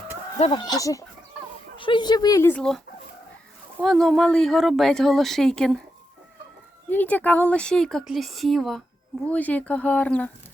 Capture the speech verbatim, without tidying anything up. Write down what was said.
Давай, біжи. Щось вже вилізло. Воно, малий горобець голошийкин. Дивіться, яка голошийка красива. Боже, яка гарна.